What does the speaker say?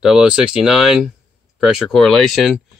0069, pressure correlation.